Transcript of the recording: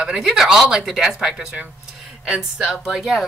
And I think they're all like the dance practice room and stuff. But yeah,